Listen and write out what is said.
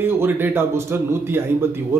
ஒரு data booster 151.